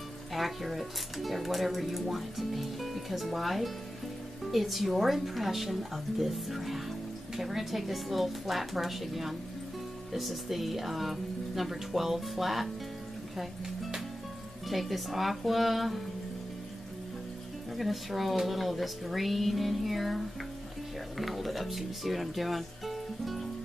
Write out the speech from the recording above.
Accurate. They're whatever you want it to be. Because why? It's your impression of this crab. Okay, we're going to take this little flat brush again. This is the number 12 flat. Okay. Take this aqua. We're going to throw a little of this green in here. Like here, let me hold it up so you can see what I'm doing.